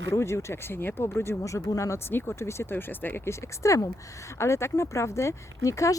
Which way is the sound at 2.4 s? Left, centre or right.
Left.